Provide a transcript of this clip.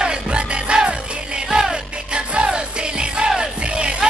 Brothers, I'm so ill, like a big, I'm so silly, like I'm.